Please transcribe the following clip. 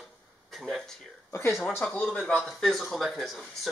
connect here. Okay, so I want to talk a little bit about the physical mechanism. So